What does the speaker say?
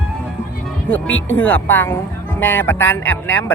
เหื่อปิเหื่อปัง แม่บ่ตัน อาบน้ำบ่